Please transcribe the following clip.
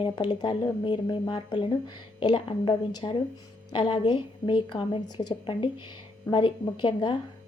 ఫలితాల్లో మీరు మీ మార్పులను ఎలా అనుభవించారు? అలాగే మీ కామెంట్స్లో చెప్పండి. మరి ముఖ్యంగా.